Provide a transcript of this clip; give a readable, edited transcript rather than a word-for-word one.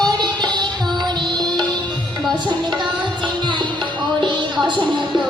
করবি তোরে বসন্ত চেনাই ওরে বসন্ত।